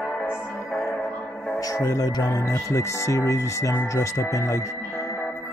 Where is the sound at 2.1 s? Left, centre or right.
Left.